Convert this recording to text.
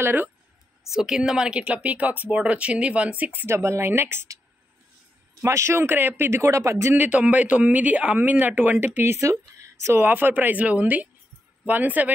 Colour. So కింద మనకి ఇట్లా పీకాక్స్ బోర్డర్ వచ్చింది. 1699. Next mushroom crepe, ఇది కూడా 1899 అమ్మినటువంటి పీసు. సో ఆఫర్ ప్రైస్లో ఉంది. 17.